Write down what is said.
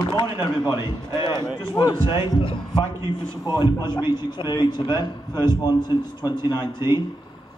Good morning, everybody. Just want to say thank you for supporting the Pleasure Beach Experience event, first one since 2019.